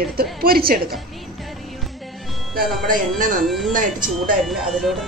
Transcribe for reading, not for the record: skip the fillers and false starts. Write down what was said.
എടുത്ത് പൊരിച്ചെടുക്കാം. നമ്മുടെ എണ്ണ നന്നായിട്ട് ചൂടായിട്ടുണ്ട്. അതിലോട്ട്